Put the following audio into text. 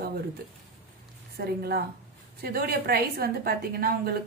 வருது, சரிங்களா? ஸோ இதோடைய ப்ரைஸ் வந்து பார்த்தீங்கன்னா உங்களுக்கு.